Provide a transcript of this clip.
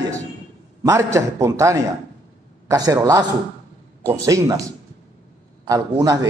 Marchas espontáneas, cacerolazos, consignas. Algunas de